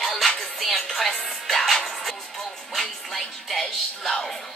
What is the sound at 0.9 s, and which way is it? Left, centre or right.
Speech, centre.